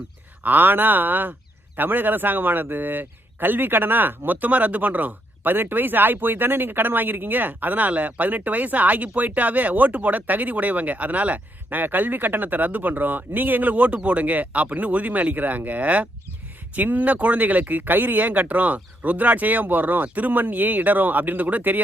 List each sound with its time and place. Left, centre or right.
0.4 s speech: right